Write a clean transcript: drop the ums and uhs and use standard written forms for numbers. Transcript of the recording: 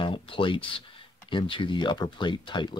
Mount plates into the upper plate tightly.